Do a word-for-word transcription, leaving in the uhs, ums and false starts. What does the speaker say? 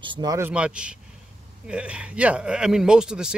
Not as much. Yeah, I mean, most of the